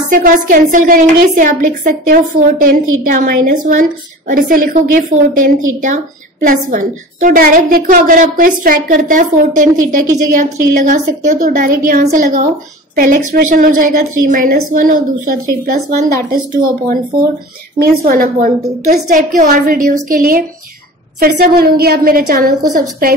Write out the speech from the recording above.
से cos cancel करेंगे, इसे आप लिख सकते हो 4 tan theta minus 1 और इसे लिखोगे 4 tan theta plus 1। तो डायरेक्ट देखो, अगर आपको स्ट्राइक करता है 4 tan theta की जगह आप 3 लगा सकते हो, तो डायरेक्ट यहाँ से लगाओ, पहले एक्सप्रेशन हो जाएगा 3 माइनस 1 और दूसरा 3 plus 1, that is 2/4 means 1/2। तो इस टाइप के और वीडियोस के लिए फिर से बोलूंगी, आप मेरे चैनल को सब्सक्राइब।